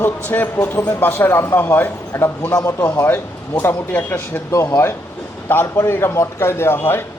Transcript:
হচ্ছে প্রথমে বাসায় রান্না হয়, একটা ভুনা মতো হয়, মোটামুটি একটা সেদ্ধ হয়, তারপরে এটা মটকায় দেওয়া হয়।